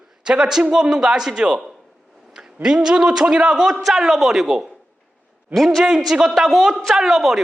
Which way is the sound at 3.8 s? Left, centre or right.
Centre.